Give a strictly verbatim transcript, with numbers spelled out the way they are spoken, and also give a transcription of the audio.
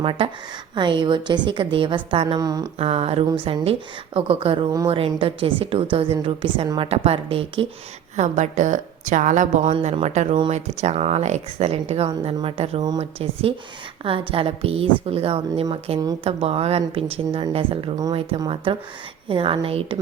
అనమాట. ఇవి వచ్చేసి ఇక దేవస్థానం రూమ్స్ అండి. ఒక్కొక్క రూము రెంట్ వచ్చేసి two thousand rupees అనమాట పర్ డేకి. బట్ చాలా బాగుందనమాట రూమ్ అయితే, చాలా ఎక్సలెంట్గా ఉందనమాట. రూమ్ వచ్చేసి చాలా పీస్ఫుల్గా ఉంది. మాకు ఎంత బాగా అనిపించిందో అండి అసలు రూమ్ అయితే మాత్రం. ఆ నైట్.